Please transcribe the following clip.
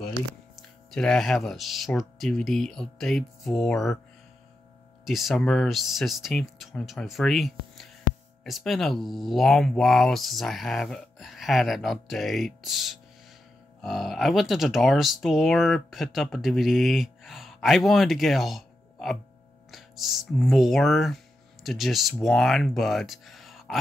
Buddy. Today I have a short DVD update for December 16th, 2023. It's been a long while since I have had an update. I went to the dollar store, picked up a DVD. I wanted to get more than just one, but I